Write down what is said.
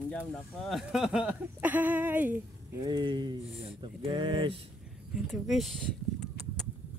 Jam dapat. Hai. Wih, mantap guys. Mantap guys.